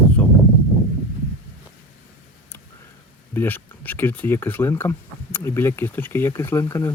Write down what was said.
Соку. Біля шкірці є кислинка, і біля кісточки є кислинка, не.